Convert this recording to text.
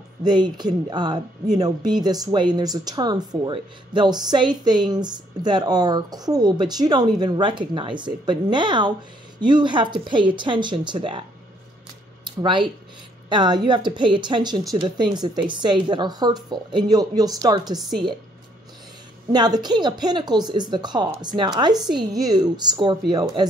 They can, you know, be this way, and there's a term for it. They'll say things that are cruel, but you don't even recognize it. But now you have to pay attention to that, right? You have to pay attention to the things that they say that are hurtful, and you'll start to see it. Now, the King of Pentacles is the cause. Now, I see you, Scorpio, as